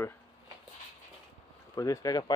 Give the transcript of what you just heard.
Depois eles pegam a parte.